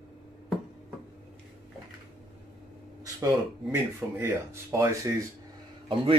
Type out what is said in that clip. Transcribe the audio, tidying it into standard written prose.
Smell the mint from here, spices. I'm really